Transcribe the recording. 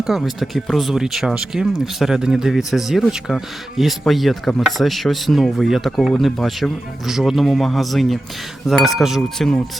Ось такі прозорі чашки. Всередині, дивіться, зірочка і з паєтками. Це щось нове. Я такого не бачив в жодному магазині. Зараз скажу ціну.